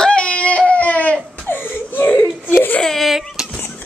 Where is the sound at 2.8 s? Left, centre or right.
Centre.